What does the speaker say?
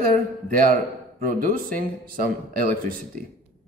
They are producing some electricity.